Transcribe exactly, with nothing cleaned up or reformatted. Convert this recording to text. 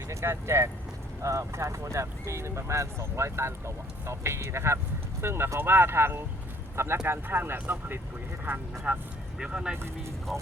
ในการแจกเอ่อประชาชนเนี่ยปีหนึ่งประมาณ สองร้อย ตันต่อต่อปีนะครับ ซึ่งหมายความว่าทางสำนักการช่างเนี่ยต้องผลิตปุ๋ยให้ทันนะครับ เดี๋ยวข้างในจะมีกอง